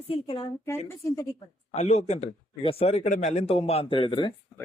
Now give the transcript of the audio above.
Silk ಎಲ್ಲ ಕೆಳಗಡೆ synthetic ಬರುತ್ತೆ. ಅಲ್ಲಿ ಹೋಗ್ತೇನ್ರಿ. ಈಗ ಸರ್ ಈ ಕಡೆ ಮ್ಯಾಲಿನ ತಗೊಂಬಾ ಅಂತ ಹೇಳಿದ್ರಿ.